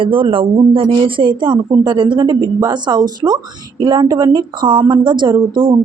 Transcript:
ఏదో లవ్ ఉందనేసి అయితే అనుకుంటారు. ఎందుకంటే బిగ్ బాస్ హౌస్లో ఇలాంటివన్నీ కామన్గా జరుగుతూ ఉంటాయి.